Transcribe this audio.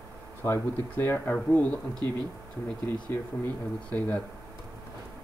So I would declare a rule on Kivy to make it easier for me. I would say that